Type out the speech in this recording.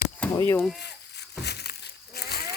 หัวยุง